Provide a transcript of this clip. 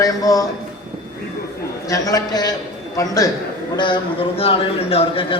പറയുമ്പോൾ ഞങ്ങളൊക്കെ പണ്ട് ഇവിടെ മുതിർന്ന ആളുകളുണ്ട്, അവർക്കൊക്കെ.